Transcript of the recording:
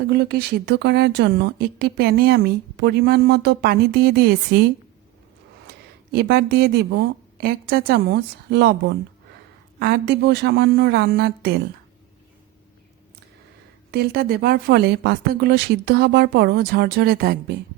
এগুলোকে সিদ্ধ করার জন্য একটি প্যানে আমি পরিমাণ মতো পানি দিয়ে দিয়েছি। এবার দিয়ে দিব 1 চা চামচ লবণ আর দিব সামান্য রান্নার তেল। তেলটা দেবার ফলে পাস্তাগুলো সিদ্ধ হবার পরও ঝরঝরে থাকবে।